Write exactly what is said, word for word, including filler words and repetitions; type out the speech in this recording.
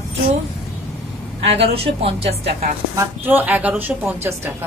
মাত্র এগারোশো পঞ্চাশ টাকা, মাত্র এগারোশো পঞ্চাশ টাকা।